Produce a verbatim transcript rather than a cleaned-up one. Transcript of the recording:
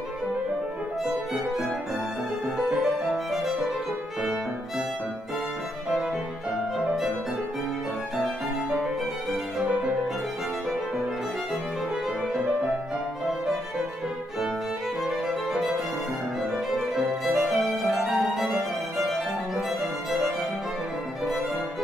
(no speech)